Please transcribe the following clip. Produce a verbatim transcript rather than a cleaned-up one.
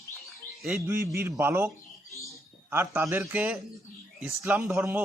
এই দুই বীর বালক আর তাদেরকে ইসলাম ধর্ম।